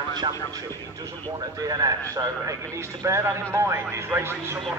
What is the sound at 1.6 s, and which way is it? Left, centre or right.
Speech, right.